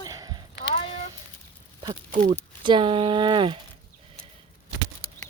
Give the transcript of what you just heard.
ผักกูดจ้า